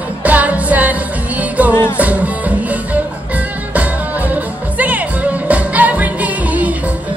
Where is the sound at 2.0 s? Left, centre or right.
Centre.